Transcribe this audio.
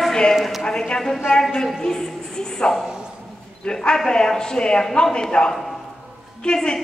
Avec un total de 10 600 de Aber GR Landeda, Kezeta.